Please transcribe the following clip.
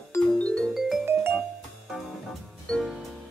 (no speech)